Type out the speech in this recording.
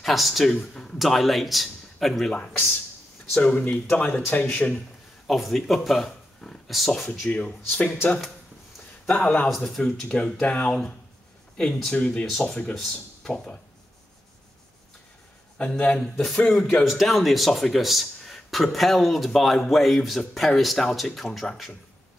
Has to dilate and relax. So we need dilatation of the upper esophageal sphincter. That allows the food to go down into the esophagus proper. And then the food goes down the esophagus, propelled by waves of peristaltic contraction.